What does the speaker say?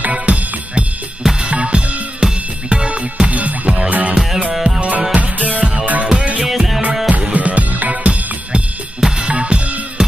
More than ever, hour after hour, work is never over.